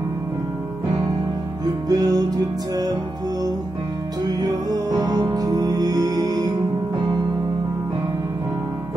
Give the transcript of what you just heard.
You built your temple to your king.